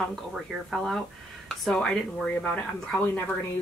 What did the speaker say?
Chunk over here fell out, so I didn't worry about it. I'm probably never going to use